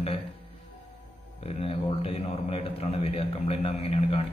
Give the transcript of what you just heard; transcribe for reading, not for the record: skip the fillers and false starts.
പിന്നെ വോൾട്ടേജ് നോർമലായിട്ട് എത്രയാണ് വരിക, കംപ്ലൈന്റ് എങ്ങനെയാണ് കാണിക്കുക.